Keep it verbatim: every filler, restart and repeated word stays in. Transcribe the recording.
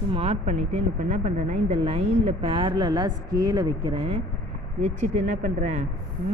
Mark பண்ணிவிட்டு இப்போ என்ன பண்ணுறேன்னா, இந்த லைனில் பேரலாக ஸ்கேலை வைக்கிறேன். வச்சுட்டு என்ன பண்ணுறேன்?